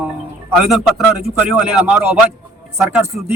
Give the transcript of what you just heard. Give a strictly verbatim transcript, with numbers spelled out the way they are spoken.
આવેદનપત્ર રજૂ કર્યું અને અમારો અવાજ સરકાર સુધી.